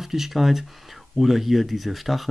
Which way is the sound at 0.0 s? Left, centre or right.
Centre.